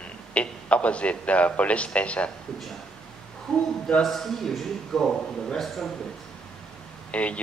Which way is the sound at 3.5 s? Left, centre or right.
Centre.